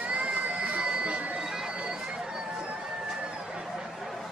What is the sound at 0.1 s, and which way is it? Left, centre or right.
Crowd, right.